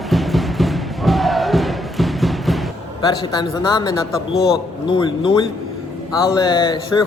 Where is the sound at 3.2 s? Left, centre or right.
Centre.